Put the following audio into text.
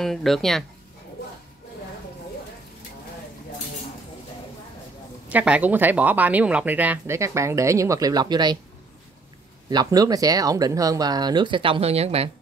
Được nha. Các bạn cũng có thể bỏ ba miếng bông lọc này ra để các bạn để những vật liệu lọc vô đây. Lọc nước nó sẽ ổn định hơn và nước sẽ trong hơn nha các bạn.